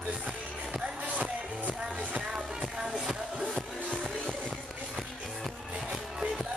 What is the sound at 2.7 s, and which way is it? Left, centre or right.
Music, centre.